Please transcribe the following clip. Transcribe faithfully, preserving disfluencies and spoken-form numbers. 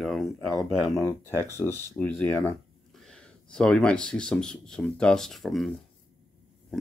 Know, Alabama, Texas, Louisiana. So you might see some some dust from, from